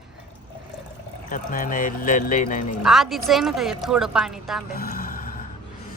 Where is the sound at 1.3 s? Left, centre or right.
Left.